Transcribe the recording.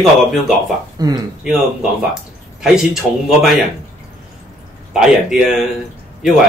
該咁樣講法，應該咁講法，睇錢重嗰班人打贏啲啊，因為。